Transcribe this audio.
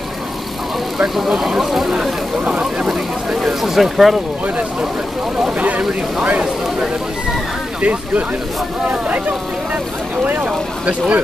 Back home, we used to do this in everything is like This is incredible. Oil and stir fry. But here everything is fried and stir fry. That means it tastes good. You know. I don't think that's oil. That's oil.